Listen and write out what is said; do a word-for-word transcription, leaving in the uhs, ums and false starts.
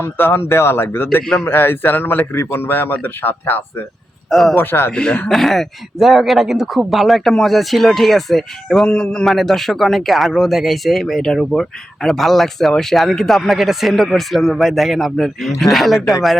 তখন দেওয়া লাগবে। তো দেখলাম এই চ্যানেল মালিক রিপন ভাই আমাদের সাথে আছে, তো বসা দিলে। হ্যাঁ, যাই হোক, এটা কিন্তু খুব ভালো একটা মজা ছিল, ঠিক আছে। এবং মানে দর্শক অনেক আগ্রহ দেখাইছে এটার উপর, আর ভালো লাগছে অবশ্যই। আমি কিন্তু আপনাকে এটা সেন্ডও করছিলাম যে ভাই দেখেন আপনার হ্যাঁ, আমি ডায়লগটা।